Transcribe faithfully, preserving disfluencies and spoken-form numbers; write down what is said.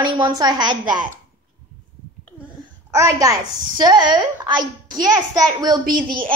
Once I had that. Alright guys, so I guess that will be the